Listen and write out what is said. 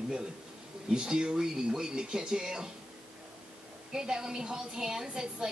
Billy, you still reading Waiting to Catch Hell? That when we hold hands, it's like.